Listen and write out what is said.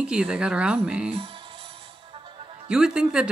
They got around me. You would think that